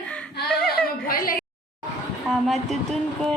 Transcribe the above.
আমার ভয় লাগে। আমার তুতুন।